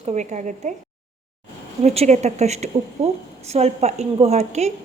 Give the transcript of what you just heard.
ಬೇಕಾಗುತ್ತೆ. ರುಚಿಗೆ ತಕ್ಕಷ್ಟು ಉಪ್ಪು, ಸ್ವಲ್ಪ ಇಂಗು ಹಾಕಿ.